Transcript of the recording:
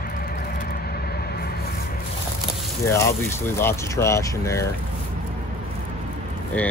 Yeah, obviously lots of trash in there.